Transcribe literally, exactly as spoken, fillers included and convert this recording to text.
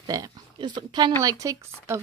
That. It's kind of like takes a